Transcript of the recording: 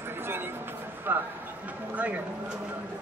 非常に、まあ、海外の。